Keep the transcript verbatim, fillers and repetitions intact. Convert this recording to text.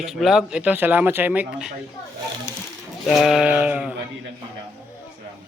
Next vlog. Ito, salamat sa Mike. Sa Ilang-ilang. Salamat.